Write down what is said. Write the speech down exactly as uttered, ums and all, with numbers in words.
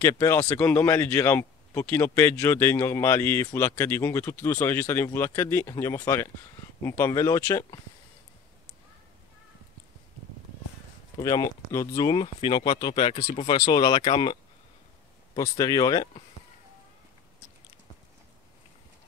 Che però secondo me li gira un pochino peggio dei normali Full H D. Comunque tutti e due sono registrati in Full H D. Andiamo a fare un pan veloce. Proviamo lo zoom fino a quattro per, che si può fare solo dalla cam posteriore.